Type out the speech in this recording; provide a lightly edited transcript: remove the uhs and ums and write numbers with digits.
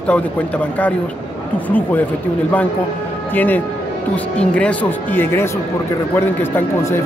Estados de cuenta bancarios, tu flujo de efectivo en el banco, tiene tus ingresos y egresos, porque recuerden que están con